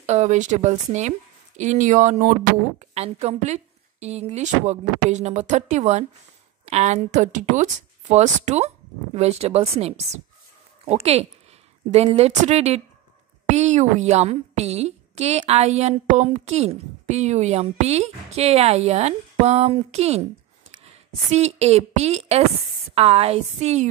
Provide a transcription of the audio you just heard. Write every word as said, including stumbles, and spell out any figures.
Uh, vegetables name in your notebook and complete English workbook page number thirty-one and thirty-two's first two vegetables names. Okay, then let's read it. P U M P K I N pumpkin. P U M P K I N pumpkin. C A P S I C.